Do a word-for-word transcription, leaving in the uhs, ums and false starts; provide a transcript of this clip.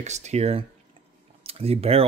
Here. The barrel.